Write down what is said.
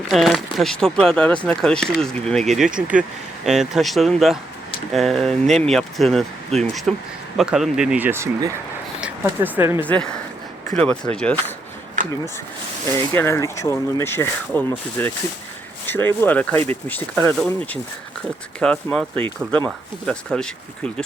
Taşı toprağı da arasına karıştırırız gibime geliyor. Çünkü taşların da nem yaptığını duymuştum. Bakalım deneyeceğiz şimdi. Patateslerimizi küle batıracağız. Külümüz genellik çoğunluğu meşe olmak üzere kül. Çırayı bu ara kaybetmiştik. Arada onun için kağıt mağıt da yıkıldı ama bu biraz karışık bir küldür.